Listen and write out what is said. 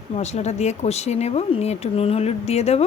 মশলাটা দিয়ে কষিয়ে নেব, নিয়ে একটু নুন হলুদ দিয়ে দেবো।